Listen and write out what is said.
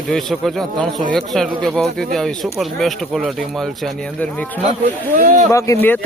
જોઈ શકો છો, 361 રૂપિયા ભાવ થયો છે. આવી super best quality માલ છે આની અંદર મિક્સમાં. બાકી બે.